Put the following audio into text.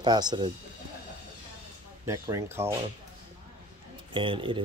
Faceted neck ring collar, and it